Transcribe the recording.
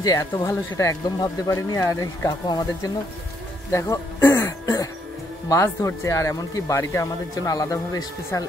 যে এত ভালো সেটা একদম ভাবতে পারিনি। আর এই কাকু আমাদের জন্য দেখো মাছ ধরছে, আর এমনকি বাড়িতে আমাদের জন্য আলাদাভাবে স্পেশাল।